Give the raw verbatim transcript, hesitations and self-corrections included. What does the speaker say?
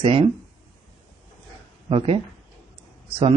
Same. Okay, so.